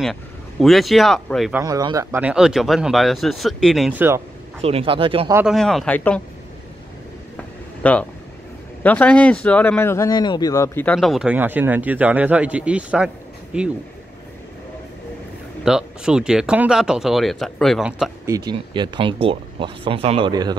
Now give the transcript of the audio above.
年5月7号，瑞芳站8点29分，从8是4104哦，树林发特经花东线台东的1312两百组3005比的皮蛋豆腐藤号新城机这样列车以及1315的速捷空渣斗车列在瑞芳站已经也通过了，哇，松山的列车。